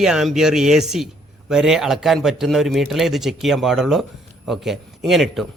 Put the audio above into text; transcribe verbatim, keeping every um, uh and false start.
Ampere A C വരെ അളക്കാൻ പറ്റുന്ന ഒരു മീറ്ററിലേ ഇത് ചെക്ക് ചെയ്യാൻ പാടുള്ളൂ. ഓക്കെ, ഇങ്ങനെ ഇട്ടു.